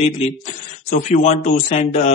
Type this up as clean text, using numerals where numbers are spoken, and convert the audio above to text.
Completely. So if you want to send